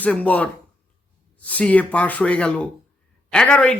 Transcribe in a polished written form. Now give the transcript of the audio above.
December CA পাশ হয়ে গেল। 11ই।